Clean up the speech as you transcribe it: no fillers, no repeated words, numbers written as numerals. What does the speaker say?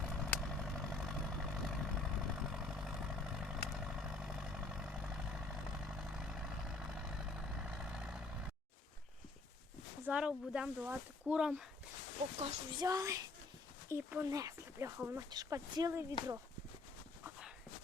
Зараз будемо давати курам. Покажу, взяли і понесли. Бляха, вона тяжка, ціле відро. Опа.